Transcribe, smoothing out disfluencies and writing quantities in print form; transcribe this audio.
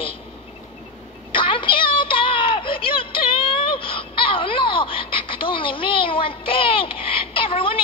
Computer! You too? Oh no, that could only mean one thing. Everyone